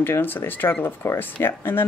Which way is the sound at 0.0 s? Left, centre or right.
Left.